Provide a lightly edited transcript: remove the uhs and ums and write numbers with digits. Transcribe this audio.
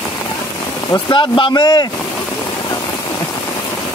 ওস্তাদ বামে।